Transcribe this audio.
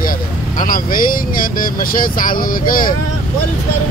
ஆனால் weighing and measures ஆளுகளுக்கு.